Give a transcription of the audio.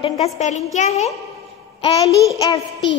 का स्पेलिंग क्या है? LEFT।